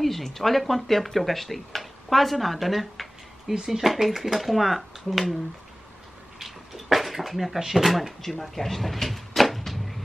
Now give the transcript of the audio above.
Gente, olha quanto tempo que eu gastei. Quase nada, né? E Cintia Pay fica com minha caixinha de maquiagem tá aqui.